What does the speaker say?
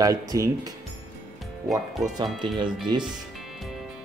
I think Watco something as this.